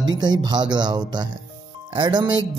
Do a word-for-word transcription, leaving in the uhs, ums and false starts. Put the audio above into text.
आदमी कहीं भाग रहा होता है। एडम एक।